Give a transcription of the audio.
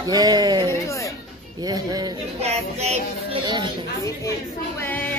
Yes. Yes. You got baby sleep.